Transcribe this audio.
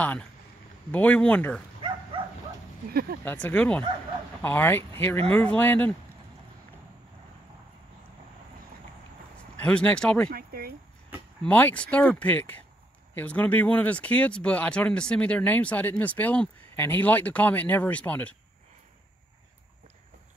Boy Wonder. That's a good one. All right, hit remove, Landon. Who's next, Aubrey? Mike 3. Mike's third pick. It was going to be one of his kids, but I told him to send me their names so I didn't misspell them, and he liked the comment and never responded.